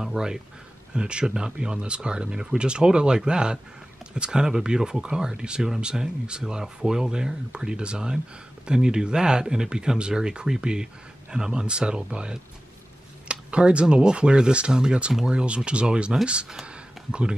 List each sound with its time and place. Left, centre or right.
0.0 s speech: centre
0.9 s speech: right
16.6 s a sound: right